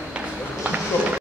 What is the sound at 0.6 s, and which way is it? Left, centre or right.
Run, right.